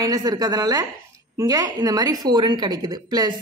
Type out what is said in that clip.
Minus இருக்கிறதுனால இங்கே இந்த மாதிரி 4ன்னு கிடைக்குது. ப்ளஸ்.